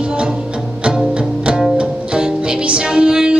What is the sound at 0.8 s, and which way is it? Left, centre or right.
Music, right.